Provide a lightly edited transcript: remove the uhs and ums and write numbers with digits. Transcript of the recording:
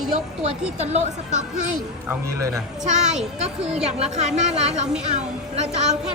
ยกตัวที่จะโละสต็อกให้ เอางี้เลยนะ ใช่ ก็คืออย่างราคาหน้าร้านเราไม่เอา เราจะเอาแค่